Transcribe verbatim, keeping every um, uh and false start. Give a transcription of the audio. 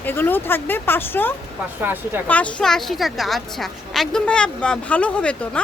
এগুলোও থাকবে পাঁচশো পাঁচশো আশি টাকা। পাঁচশো আশি টাকা। আচ্ছা, একদম ভাইয়া ভালো হবে তো না?